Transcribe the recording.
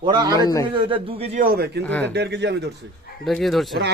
ওরা 2.5 কেজি, ওইটা 2 কেজি হবে, কিন্তু এটা 1.5 কেজি আমি ধরছি। 1.5 কেজি ধরছে। ওরা।